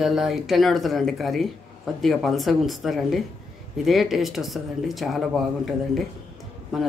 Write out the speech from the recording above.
అలా ఇట్లనే వండుతారండి కర్రీ, కొద్దిగా పలసగా ఉంచుతారండి. ఇదే టేస్ట్ వస్తుందండి, చాలా బాగుంటుందండి. మన.